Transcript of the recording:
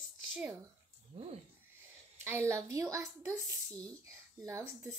Chill. I love you as the sea loves the